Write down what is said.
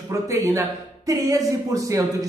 De proteína, 13% de